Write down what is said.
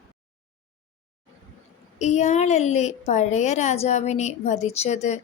ഇയാളല്ലേ പഴയ രാജാവിനെ വധിച്ചത്?